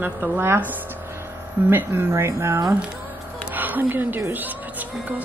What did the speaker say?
At the last mitten right now. All I'm gonna do is just put sprinkles.